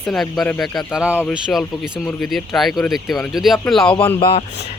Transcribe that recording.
একবারে বেকার, তারা অবশ্যই অল্প কিছু মুরগি দিয়ে ট্রাই করে দেখতে পারেন। যদি আপনি লাভবান বা